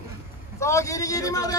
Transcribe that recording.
そう、ギリギリまで。